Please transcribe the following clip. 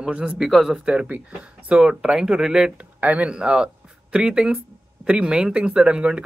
Emotions because of therapy. So trying to relate, I mean, three main things that I'm going to